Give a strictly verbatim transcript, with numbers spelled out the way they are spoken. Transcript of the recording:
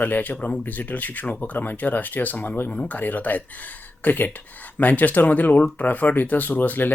मंत्रालयाच्या प्रमुख डिजिटल शिक्षण उपक्रमांच्या राष्ट्रीय समन्वयक म्हणून कार्यरत आहेत. क्रिकेट. मँचेस्टरमधील ओल्ड ट्रॅफर्ड इथं सुरू असलेल्या.